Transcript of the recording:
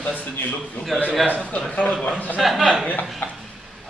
That's the new look, Phil. Yeah, I've got a coloured one. Yeah.